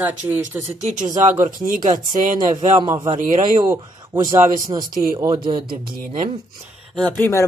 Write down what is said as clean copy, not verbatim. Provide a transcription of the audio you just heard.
Znači, što se tiče Zagor knjiga, cene veoma variraju u zavisnosti od debljine. Na primjer,